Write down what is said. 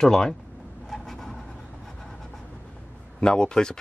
Line. Now we'll place a